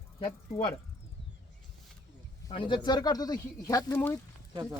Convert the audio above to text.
ह्यात वाढ. आणि जर चर काढतो तर ह्यातली मुळी.